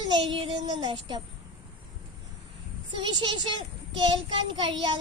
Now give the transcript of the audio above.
നേരിടുന്ന നഷ്ടം. സുവിശേഷം കേൾക്കാൻ കഴിയാതെ.